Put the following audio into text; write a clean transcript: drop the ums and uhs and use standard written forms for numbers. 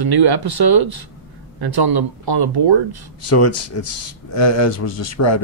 New episodes, and it's on the boards. So it's as was described.